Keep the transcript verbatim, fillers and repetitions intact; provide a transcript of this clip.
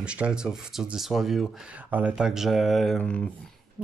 Szczelców w cudzysłowie, ale także.